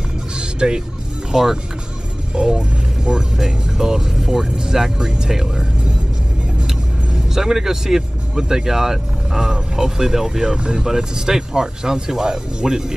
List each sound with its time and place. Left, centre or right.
0.4 s vehicle: right
1.3 s speech: centre
7.3 s speech: centre
8.4 s speech: right
8.6 s speech: centre
10.6 s speech: right